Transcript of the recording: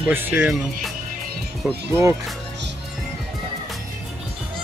Бассейном, хот-дог.